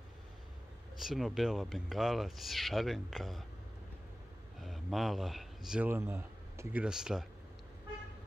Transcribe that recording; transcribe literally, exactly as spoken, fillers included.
Crno-bela bengalac, šarenka, mala, zelena, tigrasta.